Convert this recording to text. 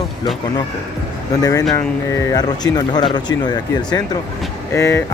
Los conozco. Donde vendan arroz chino, el mejor arroz chino de aquí del centro.